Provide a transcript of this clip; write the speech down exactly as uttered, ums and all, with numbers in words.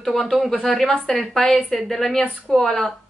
Tutto quanto. Comunque sono rimasta nel paese della mia scuola.